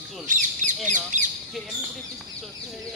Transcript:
Soon. And okay, everybody please.